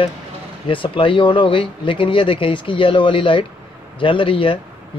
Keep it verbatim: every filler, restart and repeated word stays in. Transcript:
ये supply on हो गई, लेकिन ये देखें इसकी येलो वाली लाइट जल रही है।